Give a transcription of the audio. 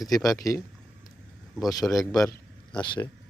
পাখি বছরে একবার আসে।